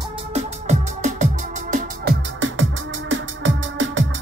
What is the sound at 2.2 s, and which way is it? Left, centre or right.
Music, right.